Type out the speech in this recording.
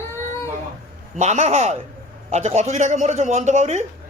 মামা হয়। আচ্ছা, কতদিন আগে মরেছে মহন্ত বাউরি?